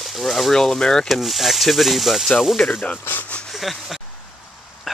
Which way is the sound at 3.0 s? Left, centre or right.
Left.